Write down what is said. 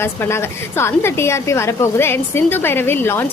பண்ணாங்க. ஸோ அந்த டிஆர்பி வரப்போகுது. And Sindhu Bhairavi launch.